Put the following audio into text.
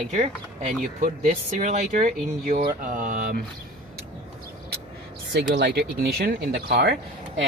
And you put this cigarette lighter in your cigarette lighter ignition in the car.